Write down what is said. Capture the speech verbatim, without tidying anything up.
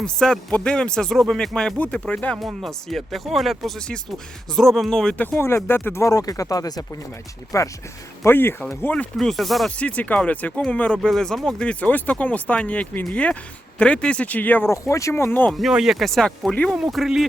Все подивимося, зробимо, як має бути. Пройдемо. У нас є техогляд по сусідству, зробимо новий техогляд, де ти два роки кататися по Німеччині. Перше, поїхали. Гольф плюс. Зараз всі цікавляться, якому ми робили замок. Дивіться, ось в такому стані, як він є. три тисячі євро хочемо, но в нього є косяк по лівому крилі.